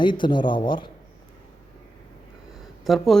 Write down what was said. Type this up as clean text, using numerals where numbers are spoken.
மைத்துனர் ஆவார். தற்போது.